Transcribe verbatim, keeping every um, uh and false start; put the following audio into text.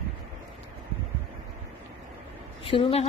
शुरू में।